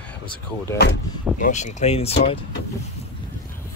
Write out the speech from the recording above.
What's it called? Nice and clean inside.